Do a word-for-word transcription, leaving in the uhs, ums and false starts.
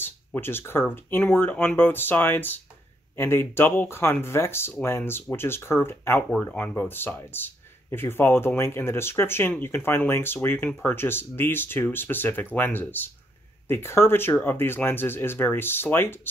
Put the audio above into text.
which is curved inward on both sides, and a double convex lens, which is curved outward on both sides. If you follow the link in the description, you can find links where you can purchase these two specific lenses. The curvature of these lenses is very slight,